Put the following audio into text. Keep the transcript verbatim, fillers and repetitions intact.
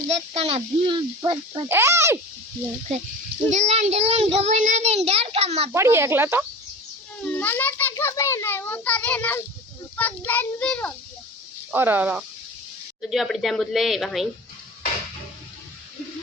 દેખકને ભટ ભટ. એ! જલાન જલાન ખબર નથી ને ડરકામાં. પડી એકલા તો. મને તો ખબર નહીં, હું તો એના પગ લઈને વીરો. અરે અરે, તો જો આપણે જાંબુ લઈ આવ્યા હઈ.